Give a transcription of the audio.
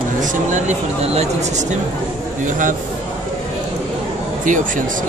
Similarly, for the lighting system, you have three options.